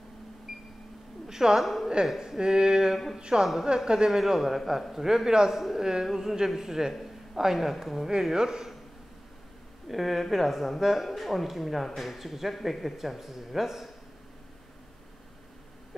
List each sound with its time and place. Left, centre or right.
0.5 s a sound: centre
1.3 s a woman's voice: centre
1.6 s speech: centre
4.2 s speech: centre
9.8 s speech: centre